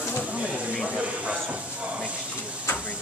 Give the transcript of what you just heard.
How much does it mean to have Russell next year?